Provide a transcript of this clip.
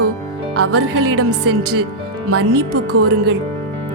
அவர்களிடம் சென்று மன்னிப்பு கோருங்கள்.